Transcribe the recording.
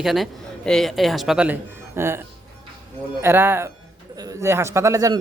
এখানে এই হাসপাতালে এরা যে হাসপাতালে যে।